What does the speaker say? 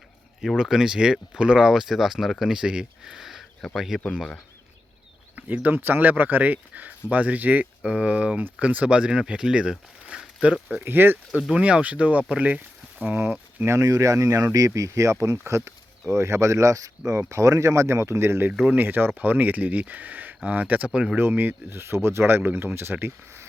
एवढं कणीस हे फुलर अवस्थेत असणारं कणीस आहे हे. हे पहा, हे पण बघा, एकदम चांगल्या प्रकारे बाजरीचे कणसं बाजरीनं फेकलेले आहेत. तर हे दोन्ही औषधं वापरले, नॅनो युरिया आणि नॅनो DAP, हे आपण खत ह्या बाजरीला फवारणीच्या माध्यमातून दिलेलं आहे. ड्रोनने ह्याच्यावर फवारणी घेतली होती. त्याचा पण व्हिडिओ मी सोबत जोडायला मी तुमच्यासाठी.